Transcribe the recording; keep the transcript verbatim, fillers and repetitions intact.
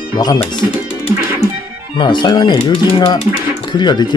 わかんないです。まあ幸いね、友人がクリアできる。